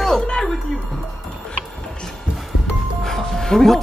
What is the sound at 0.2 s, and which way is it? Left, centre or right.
Music, left.